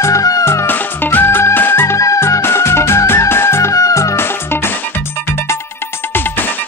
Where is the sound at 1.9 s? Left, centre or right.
Left.